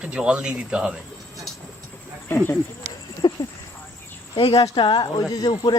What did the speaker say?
একটু জল দিয়ে দিতে হবে। এই গাছটা ওই যে উপরে।